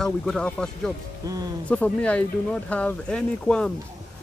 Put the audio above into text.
How we got our first jobs. So for me, I do not have any qualms.